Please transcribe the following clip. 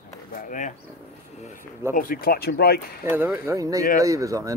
About there. Obviously clutch and brake. Yeah, they're very neat levers, aren't they?